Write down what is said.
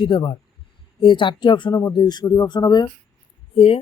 মুর্শিদাবাদ। এই চারটি অপশনের মধ্যে সঠিক অপশন হবে এ।